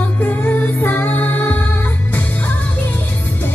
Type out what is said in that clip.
さ。